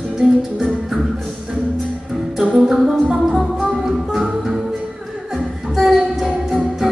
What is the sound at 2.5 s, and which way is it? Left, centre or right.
Music, centre.